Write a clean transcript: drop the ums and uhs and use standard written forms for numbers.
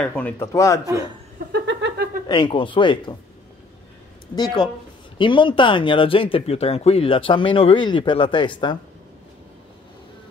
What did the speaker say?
Con il tatuaggio. È inconsueto. Dico, in montagna la gente è più tranquilla, c'ha meno grilli per la testa?